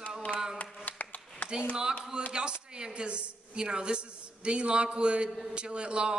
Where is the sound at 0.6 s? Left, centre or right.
Left.